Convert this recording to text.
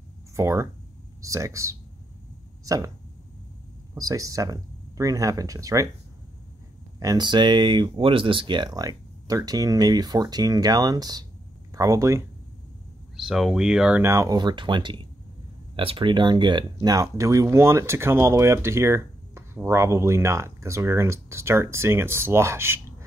4, 6, 7. Let's say 7. 3.5 inches, right? And say, what does this get? Like 13, maybe 14 gallons? Probably. So we are now over 20. That's pretty darn good. Now, do we want it to come all the way up to here? Probably not, because we're going to start seeing it slosh.